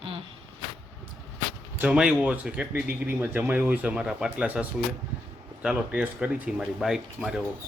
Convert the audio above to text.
જમાવ્યો છે, કેટલી ડિગ્રીમાં જમાવ્યો છે મારા પાટલા સાસુએ. ચાલો ટેસ્ટ કરી છે મારી બાઈક મારે.